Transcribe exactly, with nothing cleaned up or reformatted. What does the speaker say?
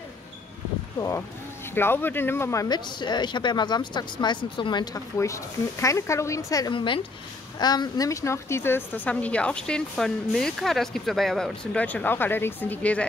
Ja, ich glaube, den nehmen wir mal mit. Ich habe ja immer samstags meistens so meinen Tag, wo ich keine Kalorien zähle. Im Moment ähm, nehme ich noch dieses, das haben die hier auch stehen, von Milka. Das gibt es aber ja bei uns in Deutschland auch. Allerdings sind die Gläser